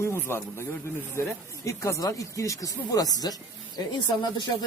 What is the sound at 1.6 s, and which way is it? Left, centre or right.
Speech, left.